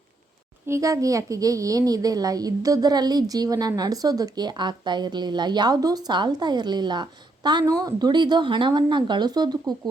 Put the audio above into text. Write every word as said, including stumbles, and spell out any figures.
ಹೀಗಾಗಿ ಆಕೆಗೆ ಏನಿದೆ ಇಲ್ಲ, ಇದ್ದದರಲ್ಲಿ ಜೀವನ ನಡೆಸೋದಕ್ಕೆ ಆಗ್ತಾ ಇರಲಿಲ್ಲ, ಯಾವುದೂ ಸಾಲ್ತಾ ಇರಲಿಲ್ಲ. ತಾನು ದುಡಿದು ಹಣವನ್ನು ಗಳಿಸೋದಕ್ಕೂ.